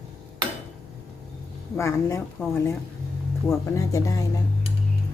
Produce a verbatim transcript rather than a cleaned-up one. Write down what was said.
หวานแล้วพอแล้ว ถั่วก็น่าจะได้แล้ว